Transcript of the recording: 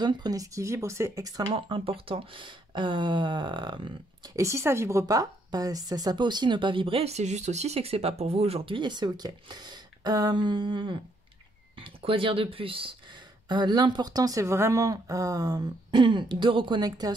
Prenez ce qui vibre, c'est extrêmement important. Et si ça vibre pas, bah, ça peut aussi ne pas vibrer. C'est juste aussi, c'est que c'est pas pour vous aujourd'hui et c'est ok. Quoi dire de plus? L'important, c'est vraiment de reconnecter à